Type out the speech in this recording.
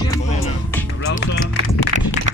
Buena. Aplausos.